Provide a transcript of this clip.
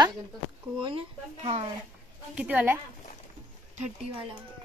कौन? हाँ, कितने वाला है? 30 वाला।